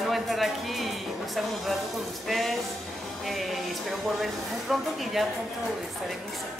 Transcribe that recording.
Entrar aquí y gustar un rato con ustedes. Espero volver muy pronto, que ya pronto estaré muy cerca.